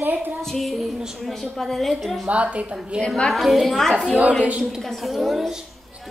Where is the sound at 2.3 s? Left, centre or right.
Right.